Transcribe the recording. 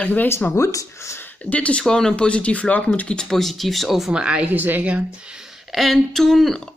Geweest, maar goed. Dit is gewoon een positief vlog. Moet ik iets positiefs over mijn eigen zeggen. En toen